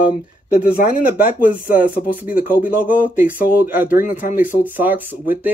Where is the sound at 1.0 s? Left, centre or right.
Left.